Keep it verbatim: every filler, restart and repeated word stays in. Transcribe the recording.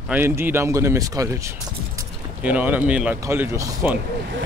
I indeed am gonna miss college. You know what I mean? Like, college was fun.